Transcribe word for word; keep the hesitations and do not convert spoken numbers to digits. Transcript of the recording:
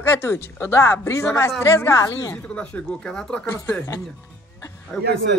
Tuti, eu dou uma brisa mais três galinhas. Quando ela chegou, que ela tava trocando as perninhas. Aí eu pensei,